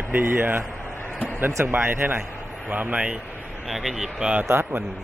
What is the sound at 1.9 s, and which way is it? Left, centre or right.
Speech, right.